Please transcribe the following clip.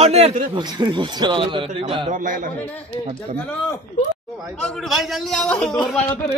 डर लागला। भाई जल्दी आओ। डर लागत रे।